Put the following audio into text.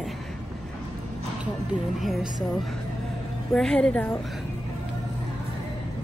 Can't be in here, so we're headed out.